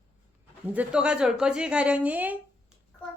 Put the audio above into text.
이제 또 가져올 거지, 가령이?